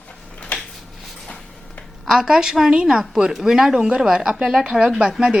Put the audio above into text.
आकाशवाणी नागपूर, वीणा डोंगरवार आपल्याला ठळक बातम्या देत.